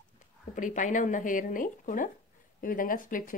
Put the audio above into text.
ఇప్పుడు ఈ పైన ఉన్న హెయిర్ని కూడా ఈ విధంగా స్ప్లిట్.